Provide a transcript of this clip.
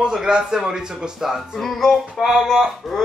Grazie a Maurizio Costanzo. Non fama.